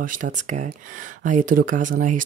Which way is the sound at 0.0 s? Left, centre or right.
Right.